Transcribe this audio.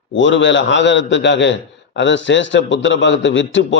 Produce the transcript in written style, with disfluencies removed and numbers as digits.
ஒருவேளை ஆகாரத்துக்காக அதை சேஷ்ட புத்திர பாகத்தை விற்று.